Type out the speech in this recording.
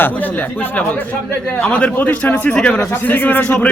কুশলা বলছে। আমাদের প্রতিষ্ঠানে সিসি ক্যামেরা আছে, সিসি ক্যামেরা সব।